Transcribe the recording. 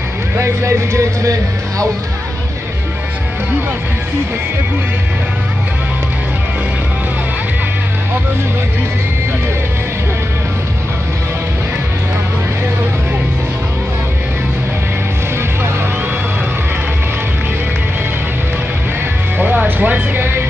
Thanks, ladies and gentlemen. Out. You guys can see this everywhere. I've only known Jesus for 3 years. And I'm going to be all over the world. All right, once again.